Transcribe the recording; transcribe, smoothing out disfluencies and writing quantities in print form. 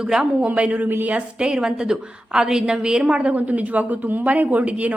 Gram 900 milli ಅಷ್ಟೇ ಇರುವಂಥದ್ದು. ಆದರೆ ಇದನ್ನ ವೇರ್ ಮಾಡಿದಾಗಂತೂ ನಿಜವಾಗ್ಲೂ ತುಂಬಾನೇ ಗೋಲ್ಡ್ ಇದೆಯೇನೋ.